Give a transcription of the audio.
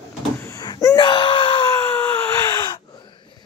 No!